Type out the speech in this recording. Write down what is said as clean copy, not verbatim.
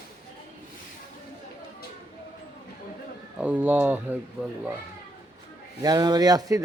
আল্লাহ আকবার, আল্লাহ। গ্রামের বাড়ি আসছি।